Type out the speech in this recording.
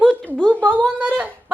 Bu balonları.